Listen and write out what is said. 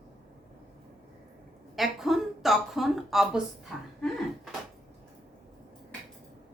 এখন তখন অবস্থা, হ্যাঁ।